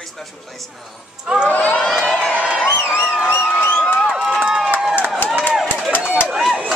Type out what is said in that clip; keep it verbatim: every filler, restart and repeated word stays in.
Special place in my heart.